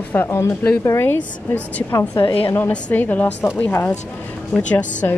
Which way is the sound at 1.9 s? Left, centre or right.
Left.